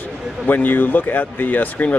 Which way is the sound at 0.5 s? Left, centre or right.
Left.